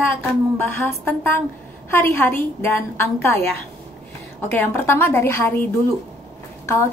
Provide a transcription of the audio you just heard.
Akan membahas tentang hari-hari dan angka ya. Oke, yang pertama dari hari dulu. Kalau